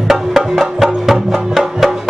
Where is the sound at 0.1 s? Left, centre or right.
Centre.